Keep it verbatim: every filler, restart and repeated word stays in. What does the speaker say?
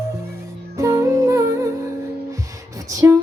Ta main.